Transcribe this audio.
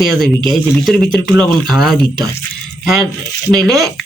যাবি। এই যে ভিতরে ভিতরে একটু লবণ খাওয়া দিতে হয়, হ্যাঁ, নইলে।